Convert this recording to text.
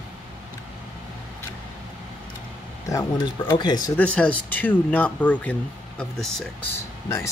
That one is okay, so this has 2 not broken of the 6. Nice.